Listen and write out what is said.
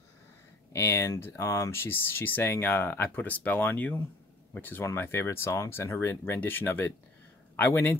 And she sang I Put a Spell on You, which is one of my favorite songs, and her rendition of it, I went